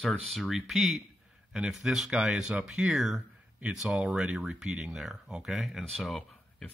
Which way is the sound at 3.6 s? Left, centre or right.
Centre.